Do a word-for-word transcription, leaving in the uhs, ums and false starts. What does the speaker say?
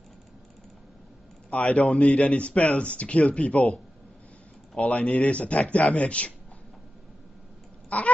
I don't need any spells to kill people. All I need is attack damage.